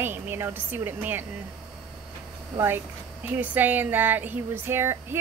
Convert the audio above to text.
You know, to see what it meant. And like, he was saying that he was here.